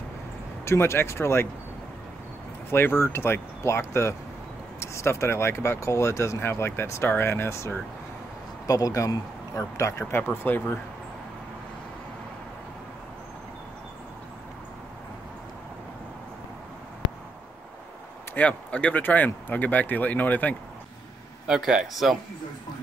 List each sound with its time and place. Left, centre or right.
0.7 s speech: left
2.7 s speech: left
8.6 s speech: left
18.3 s speech: centre
21.5 s speech: centre